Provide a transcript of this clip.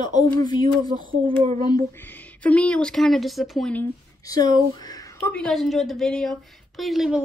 The overview of the whole Royal Rumble. For me, it was kind of disappointing. So, hope you guys enjoyed the video. Please leave a